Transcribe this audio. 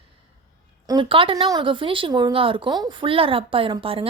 உங்களுக்கு காட்டன்னா உங்களுக்கு ஃபினிஷிங் ஒழுங்காக இருக்கும். ஃபுல்லாக ரப் ஆயிரும் பாருங்கள்.